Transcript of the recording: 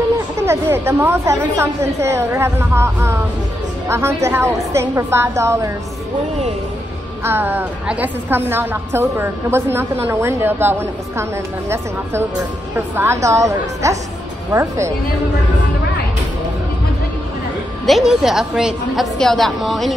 I think I did. The mall's having something too. They're having a haunted house thing for $5. When? I guess it's coming out in October. There wasn't nothing on the window about when it was coming, but I'm guessing October for $5. That's worth it. They need to upscale that mall anyway.